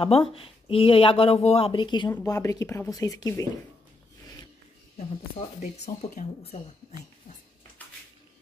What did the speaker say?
Tá bom? E aí agora eu vou abrir aqui pra vocês aqui verem. Levanta só, deita só um pouquinho o celular. Aí, assim.